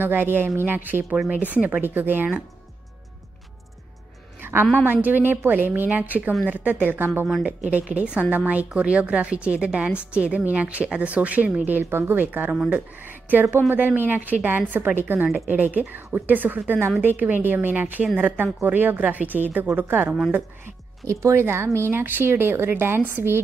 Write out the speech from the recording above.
കാരിയായ മീനാക്ഷി ഇപ്പോൾ മെഡിസിന് പഠിക്കുകയാണ്. അമ്മ മഞ്ജുവിനെ പോലെ മീനാക്ഷിക്കും നൃത്തത്തിൽ കമ്പമുണ്ട്. ഇടയ്ക്കിടെ സ്വന്തമായി കൊറിയോഗ്രാഫി ചെയ്ത് ഡാൻസ് ചെയ്ത് മീനാക്ഷി അത് സോഷ്യൽ മീഡിയയിൽ പങ്കുവെക്കാറുമുണ്ട്. ചെറുപ്പം മുതൽ മീനാക്ഷി ഡാൻസ് പഠിക്കുന്നുണ്ട്. ഇടയ്ക്ക് ഉറ്റ സുഹൃത്ത് നമിതയ്ക്ക് വേണ്ടിയും മീനാക്ഷി നൃത്തം കൊറിയോഗ്രാഫി ചെയ്ത് കൊടുക്കാറുമുണ്ട്. ഇപ്പോഴിതാ മീനാക്ഷിയുടെ ഒരു ഡാൻസ്.